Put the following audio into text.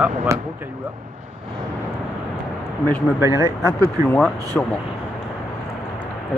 On voit un gros caillou là. Mais je me baignerai un peu plus loin, sûrement.